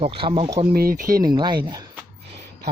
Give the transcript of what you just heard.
บอกทำบางคนมีที่1 ไร่เนี่ย